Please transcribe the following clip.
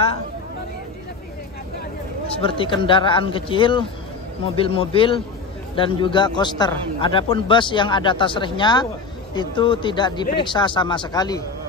Seperti kendaraan kecil, mobil-mobil, dan juga koster. Adapun bus yang ada tasrihnya itu tidak diperiksa sama sekali.